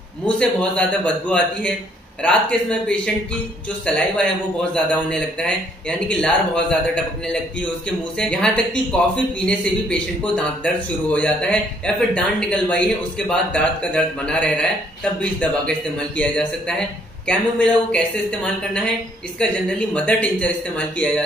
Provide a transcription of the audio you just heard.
मुंह से बहुत ज्यादा बदबू आती है, रात के समय पेशेंट की जो सलाइवा है वो बहुत ज्यादा होने लगता है, यानी कि लार बहुत ज्यादा टपकने लगती है उसके मुंह से। यहाँ तक कि कॉफी पीने से भी पेशेंट को दांत दर्द शुरू हो जाता है, या फिर दांत निकलवाई है उसके बाद दांत का दर्द बना रह रहा है, तब भी इस दवा का इस्तेमाल किया जा सकता है। कैमोमिला को कैसे इस्तेमाल करना है, इसका generally mother tincture इस्तेमाल किया जाता है।